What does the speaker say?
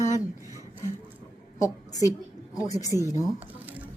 น 60 64เนาะ